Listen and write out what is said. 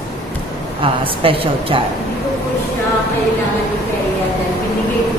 Special child. Hindi ko po siya kailangan ikahiya dahil binigay ko.